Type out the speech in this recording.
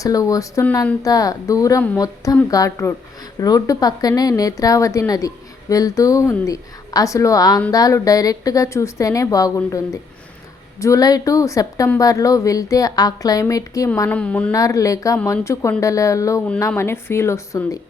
అసలు వస్తున్నంత దూరం మొత్తం ఘాట్ రోడ్. రోడ్డు పక్కనే నేత్రావతి నది వెళ్తూ ఉంది. అసలు ఆ అందాలు డైరెక్ట్గా చూస్తేనే బాగుంటుంది. జూలై టు సెప్టెంబర్లో వెళ్తే ఆ క్లైమేట్కి మనం మున్నార్ లేక మంచు కొండలలో ఉన్నామనే ఫీల్ వస్తుంది.